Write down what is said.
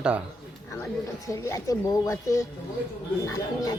আমার দুটো ছেলে আছে, বউ আছে, নাতনি আছে।